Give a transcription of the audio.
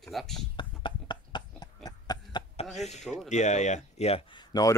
Collapse. Here's the trouble. Yeah. No,